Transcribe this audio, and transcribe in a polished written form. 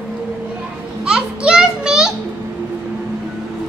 Excuse me.